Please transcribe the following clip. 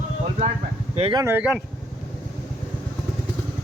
Wagon wagon.